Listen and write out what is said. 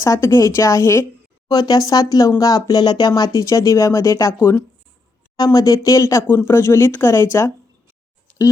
7 घ्यायच्या आहे व त्या 7 लवंगा आपल्याला त्या मातीच्या दिव्यामध्ये टाकून त्यामध्ये तेल टाकून प्रज्वलित करायचा.